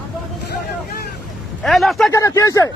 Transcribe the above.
এই লস্তা কেন, কি হয়েছে?